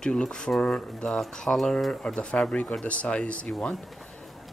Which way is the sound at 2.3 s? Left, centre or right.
Left.